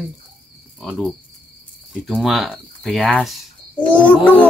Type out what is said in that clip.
Aduh. Itu mah Tias. Waduh.